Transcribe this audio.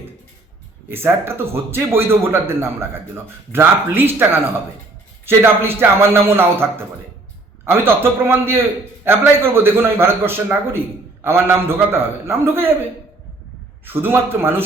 এসআইআরটা তো হচ্ছে বৈধ ভোটারদের নাম রাখার জন্য। ড্রাফট লিস্ট টাঙানো হবে, সেই ড্রাফট লিস্টে আমার নামও নাও থাকতে পারে। আমি তথ্য প্রমাণ দিয়ে অ্যাপ্লাই করবো, দেখুন আমি ভারতবর্ষের নাগরিক, আমার নাম ঢোকাতে হবে, নাম ঢুকে যাবে। শুধুমাত্র মানুষ।